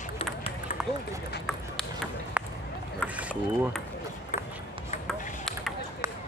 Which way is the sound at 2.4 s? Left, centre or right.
Centre.